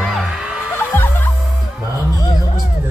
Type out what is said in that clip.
마음이 하고 싶은.